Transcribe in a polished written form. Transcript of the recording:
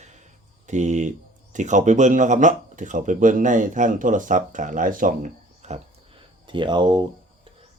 ที่เขาไปเบิ่งเนาะครับเนาะ ที่เขาไปเบิ่งในทางโทรศัพท์ก็หลายช่องครับ ที่เอา